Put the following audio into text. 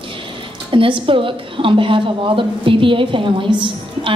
In this book, on behalf of all the BPA families, I